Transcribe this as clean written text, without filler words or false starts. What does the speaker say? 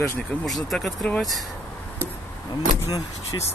Багажника можно так открывать, а можно чисто.